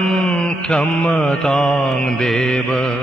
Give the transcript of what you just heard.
ক্ষমতাং দেব।